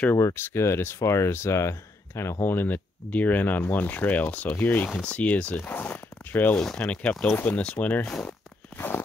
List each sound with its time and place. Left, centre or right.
0.2 s speech: left
2.4 s speech: left
6.5 s speech: centre
8.1 s speech: centre
8.7 s a sound: left